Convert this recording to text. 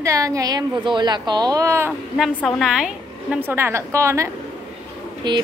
Nhà em vừa rồi là có 5-6 nái, 5-6 đàn lợn con đấy. Thì.